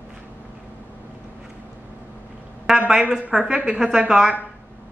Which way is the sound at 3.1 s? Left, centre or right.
Centre.